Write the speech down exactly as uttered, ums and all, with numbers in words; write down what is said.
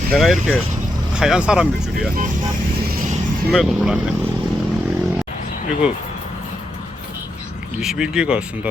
내가 이렇게 하얀 사람일 줄이야. 꿈에도 몰랐네. 이거 이십일 기가 쓴다.